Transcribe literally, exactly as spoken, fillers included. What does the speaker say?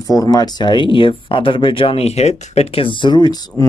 Ինֆորմացիայի եւ Ադրբեջանի հետ պետք է զրույց։